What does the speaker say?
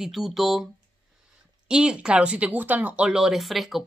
Instituto. Y claro, si te gustan los olores frescos.